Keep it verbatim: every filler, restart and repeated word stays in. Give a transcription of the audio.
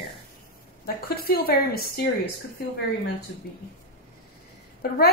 That could feel very mysterious, could feel very meant to be. But right